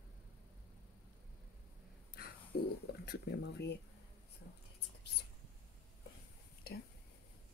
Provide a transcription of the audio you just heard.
Oh, tut mir mal weh. So, jetzt gibt's. Da.